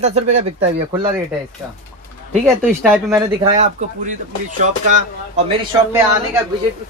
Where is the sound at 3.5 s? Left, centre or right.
Right.